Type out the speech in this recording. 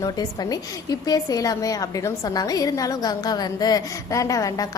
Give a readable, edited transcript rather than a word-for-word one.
Notice பண்ணி இப்பயே செய்யலாமே அப்படின்னு சொன்னாங்க. இருந்தாலும் கங்கா வந்து வேண்டாம் வேண்டாம்.